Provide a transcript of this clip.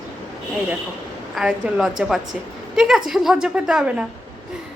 এই দেখো আরেকজন লজ্জা পাচ্ছে, ঠিক আছে লজ্জা পেতে হবে না।